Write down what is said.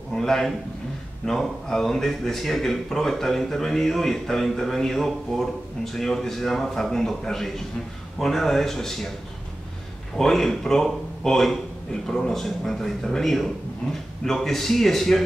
Online, ¿no? A donde decía que el PRO estaba intervenido y estaba intervenido por un señor que se llama Facundo Carrillo. O nada de eso es cierto. Hoy el PRO no se encuentra intervenido. Lo que sí es cierto